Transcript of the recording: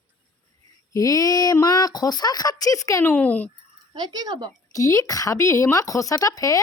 এ মা, খোসা খাচ্ছিস কেন? কি খাবো? কি খাবি? এ মা, খোসাটা ফেল।